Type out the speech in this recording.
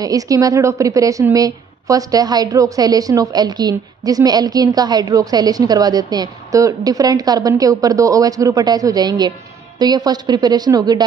इसकी method of preparation में first है hydroxylation of alkene, जिसमें एल्कीन का हाइड्रोक्साइलेशन करवा देते हैं, तो डिफरेंट कार्बन के ऊपर दो OH ग्रुप अटैच हो जाएंगे, तो ये फर्स्ट प्रिपरेशन होगी।